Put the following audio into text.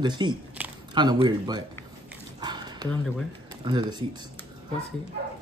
The seat. Kind of weird, but. Get under where? Under the seats. What seat?